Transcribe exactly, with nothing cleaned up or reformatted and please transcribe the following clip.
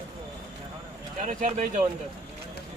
ચારો ચાર બેસી જાઓ અંદર.